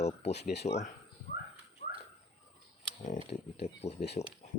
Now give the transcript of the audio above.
Post besok lah. Itu kita post besok.